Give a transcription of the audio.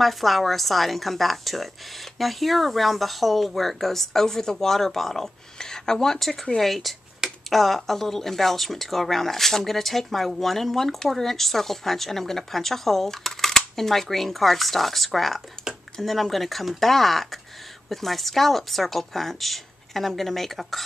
My flower aside and come back to it. Now here around the hole where it goes over the water bottle, I want to create a little embellishment to go around that. So I'm going to take my 1 1/4 inch circle punch and I'm going to punch a hole in my green cardstock scrap. And then I'm going to come back with my scallop circle punch and I'm going to make a